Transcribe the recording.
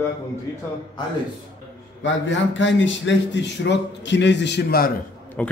Und Vita? Alles. Weil wir haben keine schlechte Schrott chinesischen Ware.